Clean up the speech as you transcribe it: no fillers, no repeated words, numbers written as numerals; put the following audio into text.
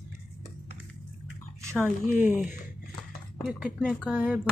अच्छा ये कितने का है?